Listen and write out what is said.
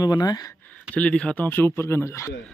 में बना है। चलिए दिखाता हूँ आपसे ऊपर का नज़ारा।